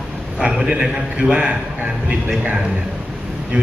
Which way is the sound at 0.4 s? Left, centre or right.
Centre.